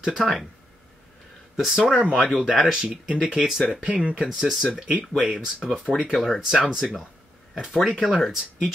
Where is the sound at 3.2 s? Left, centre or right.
Centre.